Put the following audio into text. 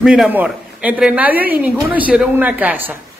Mira, amor, entre nadie y ninguno hicieron una casa.